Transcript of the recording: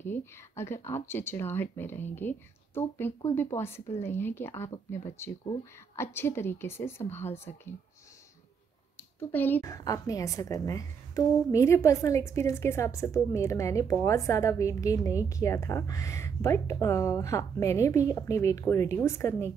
अगर आप चिड़चिड़ाहट में रहेंगे तो बिल्कुल भी पॉसिबल नहीं है कि आप अपने बच्चे को अच्छे तरीके से संभाल सकें। तो पहली आपने ऐसा करना है। तो मेरे पर्सनल एक्सपीरियंस के हिसाब से तो मैंने बहुत ज़्यादा वेट गेन नहीं किया था, बट हाँ, मैंने भी अपने वेट को रिड्यूस करने।